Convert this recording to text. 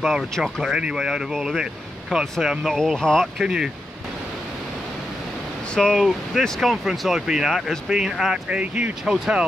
Bar of chocolate anyway out of all of it. Can't say I'm not all heart, can you? So this conference I've been at has been at a huge hotel.